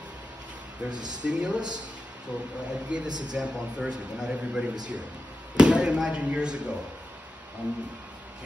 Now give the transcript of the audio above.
There's a stimulus. So I gave this example on Thursday, but not everybody was here. But try to imagine years ago.